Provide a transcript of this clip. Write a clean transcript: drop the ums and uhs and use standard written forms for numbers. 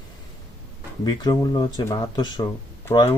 বিক্রয় মূল্য হচ্ছে 7200, ক্রয়।